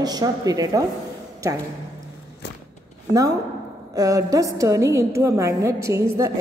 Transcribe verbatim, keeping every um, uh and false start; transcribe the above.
Short period of time. Now, uh, does turning into a magnet change the